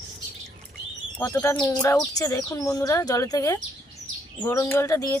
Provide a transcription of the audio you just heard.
কতটা নোংরা উঠছে দেখুন বন্ধুরা জলে থেকে। গরম জলটা দিয়ে।